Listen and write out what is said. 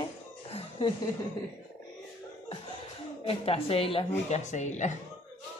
Esta Sheila es mucha Sheila.